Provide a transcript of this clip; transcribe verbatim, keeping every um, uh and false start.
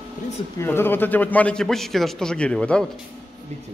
В принципе, Вот это вот эти вот маленькие бочечки, это же тоже гелевые, да? Вот? Литий.